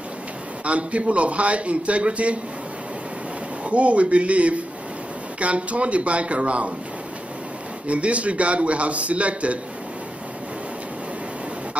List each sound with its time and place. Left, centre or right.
0.7 s a man's voice: right
3.6 s a man's voice: right
7.8 s a man's voice: right